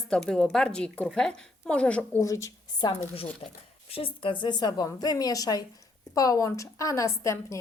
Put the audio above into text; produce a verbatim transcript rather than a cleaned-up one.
Było bardziej kruche, możesz użyć samych żółtek. Wszystko ze sobą wymieszaj, połącz, a następnie